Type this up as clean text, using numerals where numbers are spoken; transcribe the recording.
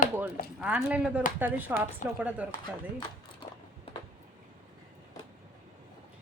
Gold ఆన్లైన్లో దొరుకుతుంది, షాప్స్లో కూడా దొరుకుతుంది.